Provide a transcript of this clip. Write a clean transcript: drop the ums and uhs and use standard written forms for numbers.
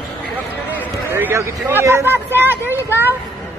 There you go. Get your knee in. Up, up, up, Chad. There you go.